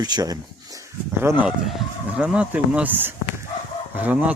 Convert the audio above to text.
Вивчаємо. Гранати. Гранати у нас гранат.